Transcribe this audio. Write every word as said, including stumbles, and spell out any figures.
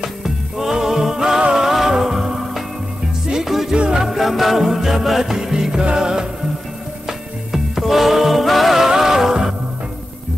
Oh, oh, oh. Sikujua kama utabadilika. Oh, oh, oh.